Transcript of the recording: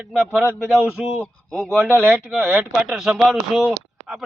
ફરજ બજાવું છું. હું ગોંડલ હેડક્વાર્ટર સંભાળું છું. આપણે.